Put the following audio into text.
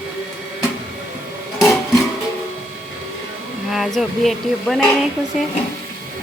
હા, જો બે ટ્યુબ બનાવી નાખ્યું છે.